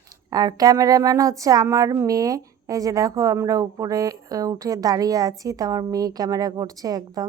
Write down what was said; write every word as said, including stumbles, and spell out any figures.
আর cameraman হচ্ছে আমার মেয়ে। এই যে দেখো আমরা উপরে উঠে দাঁড়িয়ে আছি, তো আমার মেয়ে ক্যামেরা করছে একদম।